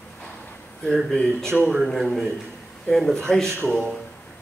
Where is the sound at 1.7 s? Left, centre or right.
Centre.